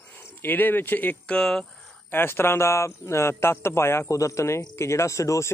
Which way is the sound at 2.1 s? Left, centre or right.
Left.